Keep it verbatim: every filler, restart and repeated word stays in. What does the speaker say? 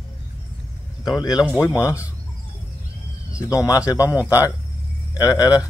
Então ele é um boi manso. Se domasse ele para montar, era, era.